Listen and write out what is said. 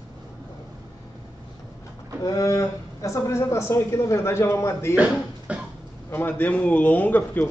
Essa apresentação aqui, na verdade, ela é uma demo longa, porque eu